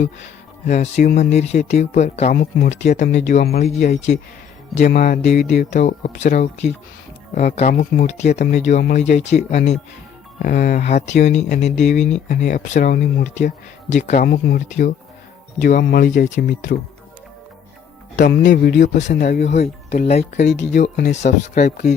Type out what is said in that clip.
શિવ મંદિર છે તે ઉપર કામુક મૂર્તિઓ તમને જોવા મળી જાય છે, જેમાં દેવી દેવતાઓ, અપ્સરાઓ કી કામુક મૂર્તિઓ તમને જોવા મળી જાય છે અને હાથીઓની અને દેવીની અને અપ્સરાઓની મૂર્તિઓ, જે કામુક મૂર્તિઓ જોવા મળી જાય છે. મિત્રો, તમને વિડીયો પસંદ આવ્યો હોય તો લાઈક કરી દીજો અને સબસ્ક્રાઈબ કરી.